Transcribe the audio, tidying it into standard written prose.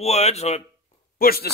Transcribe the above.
Wood, so I push the